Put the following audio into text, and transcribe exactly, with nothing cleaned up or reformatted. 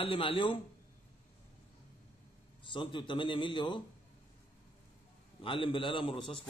معلم عليهم سنتي وتمانية مللي اهو، معلم بالقلم الرصاص.